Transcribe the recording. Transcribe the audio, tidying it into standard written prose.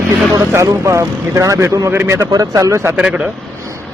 तिथं थोडं चालून मित्रांना भेटून वगैरे मी आता परत चाललोय साताऱ्याकडं.